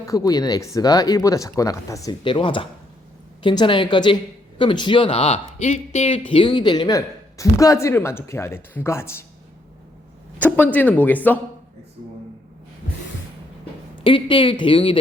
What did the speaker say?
크고 얘는 x가 1보다 작거나 같았을 때로 하자. 괜찮아, 여기까지? 그러면 주연아, 1대1 대응이 되려면 두 가지를 만족해야 돼. 두 가지. 첫 번째는 뭐겠어? X1. 1대1 대응이.